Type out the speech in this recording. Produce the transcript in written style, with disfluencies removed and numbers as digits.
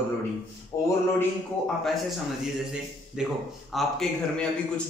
overloading को आप ऐसे समझिए, जैसे देखो आपके घर में अभी कुछ